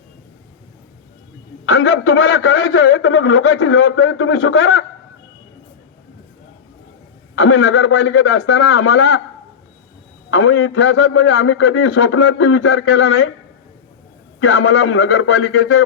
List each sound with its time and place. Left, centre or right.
1.6 s a man's voice: left
7.3 s a man's voice: left
10.3 s a man's voice: left
14.3 s a man's voice: left